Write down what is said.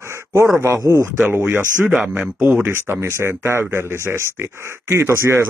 korvahuuhteluun ja sydämen puhdistamiseen täydellisesti. Kiitos Jeesus.